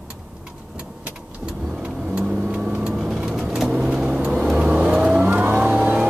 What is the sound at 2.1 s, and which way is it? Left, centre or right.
Vehicle, centre.